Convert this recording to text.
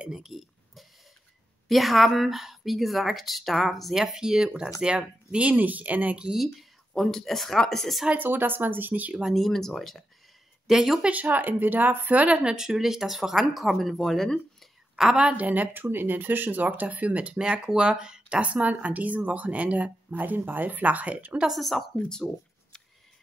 Energie. Wir haben, wie gesagt, da sehr viel oder sehr wenig Energie und es ist halt so, dass man sich nicht übernehmen sollte. Der Jupiter im Widder fördert natürlich das Vorankommen wollen, aber der Neptun in den Fischen sorgt dafür mit Merkur, dass man an diesem Wochenende mal den Ball flach hält. Und das ist auch gut so.